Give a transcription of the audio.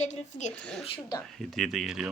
Getireyim şuradan. Hediye de geliyor.